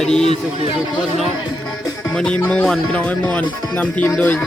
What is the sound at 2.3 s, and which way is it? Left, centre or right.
Speech, left.